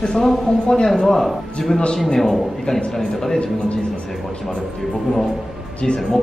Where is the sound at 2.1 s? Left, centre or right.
Centre.